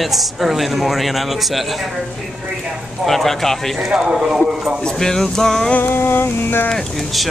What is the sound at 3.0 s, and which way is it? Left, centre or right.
Speech, centre.